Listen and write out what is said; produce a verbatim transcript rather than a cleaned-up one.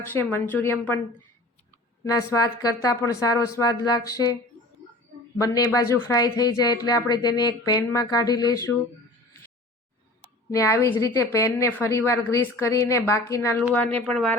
લાગશે. મંચુરિયન પણ ના સ્વાદ કરતાં પણ સારો સ્વાદ લાગશે. બંને બાજુ ફ્રાય થઈ જાય એટલે આપણે તેને એક પેનમાં કાઢી લઈશું ને આવી જ રીતે પેનને ફરીવાર ગ્રીસ કરીને બાકીના લુવાને પણ વારા.